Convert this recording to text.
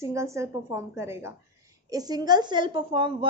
Single cell perform करेगा। A single cell perform.